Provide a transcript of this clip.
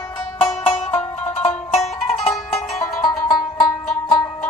(no speech)